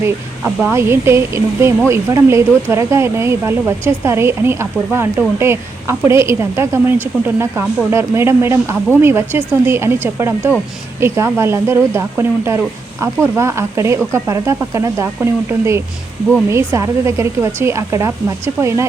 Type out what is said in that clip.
అబ్బా ఏంటే నువ్వేమో ఇవ్వడం లేదు, త్వరగానే వాళ్ళు వచ్చేస్తారే అని అపూర్వ అంటూ ఉంటే అప్పుడే ఇదంతా గమనించుకుంటున్న compounder madam madam ఆ భూమి వచ్చేస్తుంది అని చెప్పడంతో ఇక వాళ్ళందరూ దాక్కుని ఉంటారు. అపూర్వ అక్కడే ఒక పరదా పక్కన దాక్కుని ఉంటుంది. భూమి శారద దగ్గరికి వచ్చి అక్కడ మర్చిపోయిన.